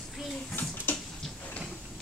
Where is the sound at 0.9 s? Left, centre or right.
Left.